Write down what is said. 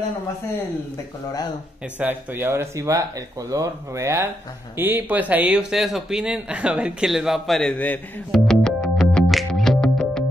Era nomás el de colorado. Exacto, y ahora sí va el color real. Ajá. Y pues ahí ustedes opinen a ver qué les va a parecer.